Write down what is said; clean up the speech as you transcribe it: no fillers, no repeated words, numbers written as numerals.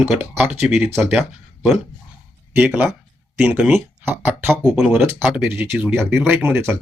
Cut 8ची बेरीज चालत्या, पण 1ला 3 कमी हा अठ्ठा ओपनवरच 8 बेरजेची जोडी अगदी राईटमध्ये चालते.